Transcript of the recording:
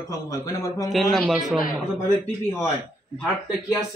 Form হয়। কয় number form? 3 number form হয়। অর্থাৎ ভার্বের পিপি হয়। ভার্বটা কি আছে?